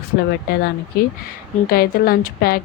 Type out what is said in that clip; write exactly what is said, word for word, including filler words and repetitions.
బాక్స్లో పెట్టేదానికి. ఇంకైతే లంచ్ ప్యాక్.